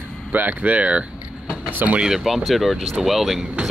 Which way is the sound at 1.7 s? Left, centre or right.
Right.